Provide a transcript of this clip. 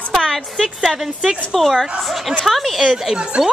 5, 6, 7, 6, 4, and Tommy is a